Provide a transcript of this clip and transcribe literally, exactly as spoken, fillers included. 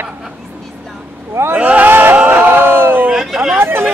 Wow!